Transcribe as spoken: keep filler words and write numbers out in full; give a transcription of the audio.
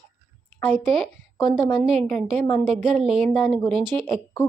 అయితే కొంతమంది ఏంటంటే మన దగ్గర లేని దాని గురించి ఎక్కువ.